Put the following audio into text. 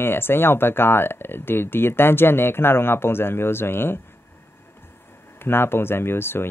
အစိမ်းရောင်ဘက်ကဒီတန်းချက်နဲ့ခဏတော့ကပုံစံမျိုးဆိုရင်ခဏပုံစံမျိုးဆို